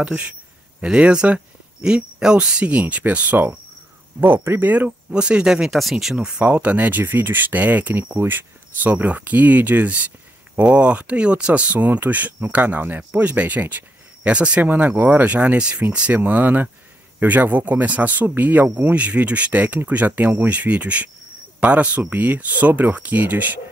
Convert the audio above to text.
Beleza? E é o seguinte, pessoal. Bom, primeiro, vocês devem estar sentindo falta, né, de vídeos técnicos sobre orquídeas, horta e outros assuntos no canal, né? Pois bem, gente, essa semana agora, já nesse fim de semana, eu já vou começar a subir alguns vídeos técnicos, já tem alguns vídeos para subir sobre orquídeas.